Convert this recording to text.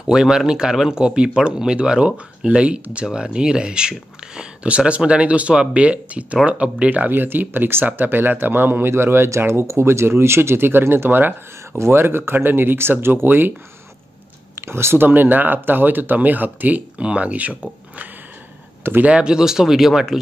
ઓએમઆરની carbon copy પણ ઉમેદવારો લઈ જવાની રહેશે. તો સરસ મજાની દોસ્તો, આ 2થી 3 અપડેટ આવી હતી. પરીક્ષા આપતા પહેલાં તમામ ઉમેદવારોએ જાણવું ખૂબ જરૂરી છે, જેથી કરીને તમારા વર્ગખંડ નિરીક્ષક જો કોઈ વસ્તુ તમને ના આપતા હોય તો તમે હકથી માંગી શકો. તો વિદાય આપજો દોસ્તો, વિડીયોમાં આટલું.